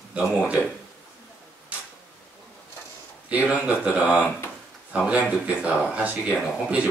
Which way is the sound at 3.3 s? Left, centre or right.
Centre.